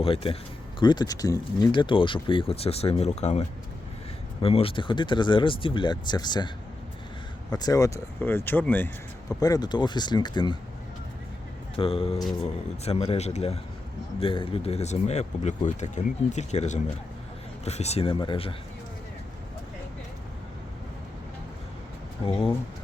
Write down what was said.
Трогайте. Квіточки не для того, щоб ви їх оце своїми руками. Ви можете ходити, роздивлятися все. Оце от чорний попереду, то офіс LinkedIn. То це мережа, де люди резюме публікують таке. Ну, не тільки резюме, професійна мережа. О.